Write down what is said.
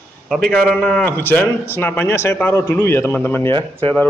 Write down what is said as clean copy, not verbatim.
Tapi karena hujan, senapannya saya taruh dulu ya teman-teman ya. Saya taruh.